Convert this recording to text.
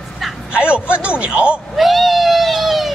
还有愤怒鸟。